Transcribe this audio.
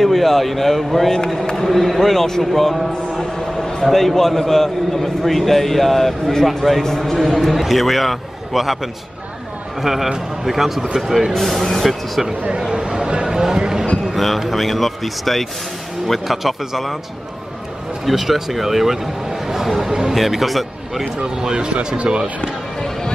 Here we are, you know, we're in Oscherbrunn, day one of a 3-day track race. Here we are. What happened? They cancelled the 5th to 8, 5th to 7th. Now having a lovely steak with Kartoffelsalat. You were stressing earlier, weren't you? Yeah, because that. Why do you tell everyone why you were stressing so much?